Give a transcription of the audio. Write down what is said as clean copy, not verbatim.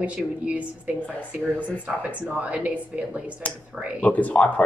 Which you would use for things like cereals and stuff. It's not. It needs to be at least over 3. Look, it's high